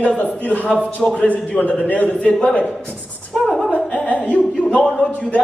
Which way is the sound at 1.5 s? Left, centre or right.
Left.